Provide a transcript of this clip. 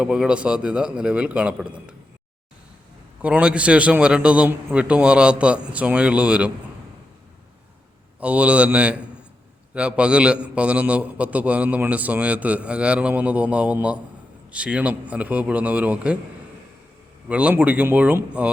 അപകട സാധ്യത നിലവിൽ കാണപ്പെടുന്നുണ്ട്. കൊറോണയ്ക്ക് ശേഷം വരണ്ടതും വിട്ടുമാറാത്ത ചുമയുള്ളവരും അതുപോലെ തന്നെ പകൽ 10-11 മണി സമയത്ത് അകാരണമെന്ന് തോന്നാവുന്ന ക്ഷീണം അനുഭവപ്പെടുന്നവരുമൊക്കെ വെള്ളം കുടിക്കുമ്പോഴും.